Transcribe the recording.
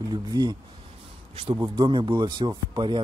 Любви, чтобы в доме было все в порядке.